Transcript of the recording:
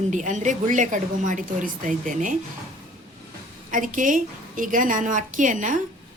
ಅಂದರೆ ಗುಳ್ಳೆ ಕಡುಬು ಮಾಡಿ ತೋರಿಸ್ತಾ ಇದ್ದೇನೆ. ಅದಕ್ಕೆ ಈಗ ನಾನು ಅಕ್ಕಿಯನ್ನು